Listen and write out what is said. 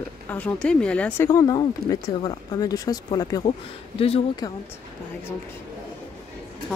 Argentée, mais elle est assez grande, hein. On peut mettre voilà, pas mal de choses pour l'apéro. 2,40 € par exemple.